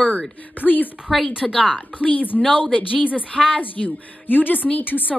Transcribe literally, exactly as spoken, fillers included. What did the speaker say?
Please pray to God. Please know that Jesus has you. You just need to surrender.